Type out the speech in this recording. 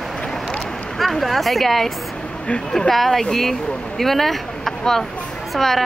Ah, nggak asik. Hai guys, kita lagi di mana? Akpol Semarang.